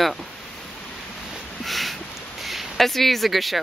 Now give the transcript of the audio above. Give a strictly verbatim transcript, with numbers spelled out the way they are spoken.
No. S V U is a good show.